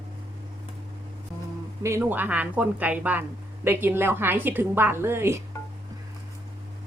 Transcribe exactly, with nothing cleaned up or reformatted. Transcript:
เมนูอาหารคนไกลบ้าน ได้กินแล้วหายคิดถึงบ้านเลย